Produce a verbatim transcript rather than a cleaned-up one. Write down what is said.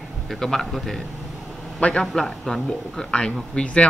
để các bạn có thể backup lại toàn bộ các ảnh hoặc video.